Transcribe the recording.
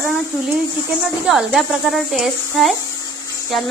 କାରଣ ଚୁଲି ଚିକେନର ଟିକେ ଅଲଗା ପ୍ରକାର ଟେଷ୍ଟ ଥାଏ। ଚାଲ।